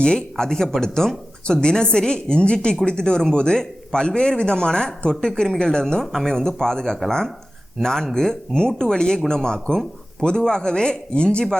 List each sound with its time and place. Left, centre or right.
0.0 s a man's voice: centre